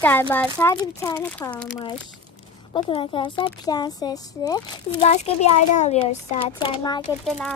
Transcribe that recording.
Galiba sadece bir tane kalmış. Bakın arkadaşlar, prensesli. Biz başka bir yerden alıyoruz zaten. Marketten.